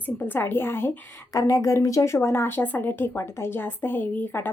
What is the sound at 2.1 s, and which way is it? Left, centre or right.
A woman's voice, left.